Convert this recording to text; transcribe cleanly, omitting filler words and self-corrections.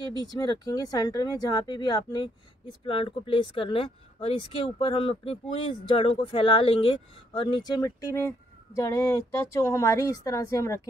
ये बीच में रखेंगे सेंटर में, जहाँ पे भी आपने इस प्लांट को प्लेस करना है। और इसके ऊपर हम अपनी पूरी जड़ों को फैला लेंगे और नीचे मिट्टी में जड़ें टच हो हमारी, इस तरह से हम रखें।